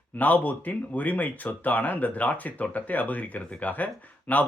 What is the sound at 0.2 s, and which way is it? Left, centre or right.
Speech, left.